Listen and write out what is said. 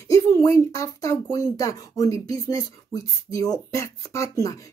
Even when after going down on the business with your partner.